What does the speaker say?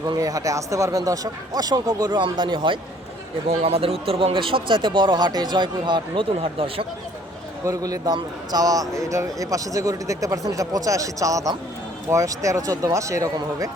এবং এই হাটে আসতে পারবেন দর্শক। অসংখ্য গরু আমদানি হয় এবং আমাদের উত্তরবঙ্গের সবচাইতে বড় হাট এই জয়পুর হাট, নতুন হাট দর্শক। গরুগুলির দাম চাওয়া, এটার এ পাশে যে গরুটি দেখতে পাচ্ছেন এটা 85 চাওয়া দাম, বয়স 13-14 মাস এরকম হবে।